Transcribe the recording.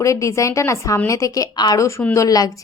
ডিজাইনটা না সামনে থেকে আরও সুন্দর লাগছে।